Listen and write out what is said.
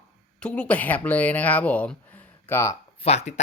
ทุกรูปแบบเลยนะครับผม ก็ฝากติดตาม